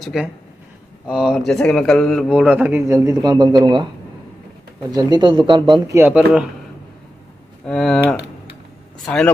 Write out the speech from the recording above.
चुके हैं। और जैसा कि मैं कल बोल रहा था कि जल्दी दुकान बंद करूँगा, और जल्दी तो दुकान बंद किया, पर 9:30।